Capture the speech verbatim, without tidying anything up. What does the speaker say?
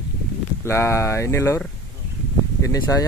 Lah ini lur, ini saya.